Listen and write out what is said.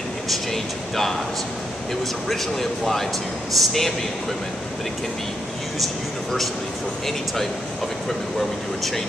Exchange of dies. It was originally applied to stamping equipment, but it can be used universally for any type of equipment where we do a change.